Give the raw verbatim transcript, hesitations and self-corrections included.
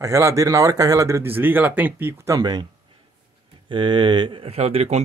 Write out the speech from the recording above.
A geladeira, na hora que a geladeira desliga, ela tem pico também. É, a geladeira quando